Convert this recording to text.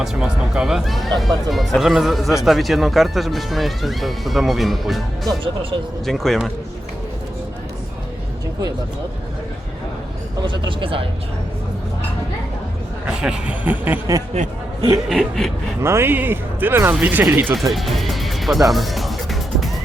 Macie mocną kawę? Tak, bardzo mocno. Możemy zostawić jedną kartę, żebyśmy jeszcze to domówimy później. Dobrze, proszę. Dziękujemy. Dziękuję bardzo. To może troszkę zająć. No i tyle nas widzieli tutaj. Spadamy.